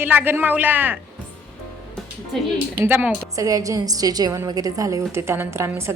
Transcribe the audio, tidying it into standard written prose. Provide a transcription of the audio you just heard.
लागन माऊला. जा माऊ. सगळ्या जेंट्सचे जेवण वगैरे झाले होते. त्यानंतर आम्ही.